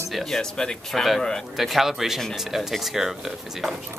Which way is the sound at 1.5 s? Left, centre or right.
Centre.